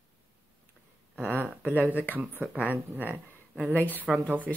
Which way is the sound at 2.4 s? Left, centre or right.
Right.